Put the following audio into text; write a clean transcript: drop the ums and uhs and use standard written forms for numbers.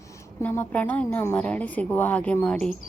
ನಮ್ಮ ಪ್ರಣಯ್ನ ಮರಳಿ ಸಿಗುವ ಹಾಗೆ ಮಾಡಿ.